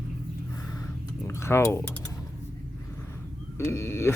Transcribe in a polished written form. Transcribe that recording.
กินข้าว